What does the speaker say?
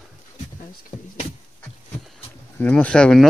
That is crazy. They must have another.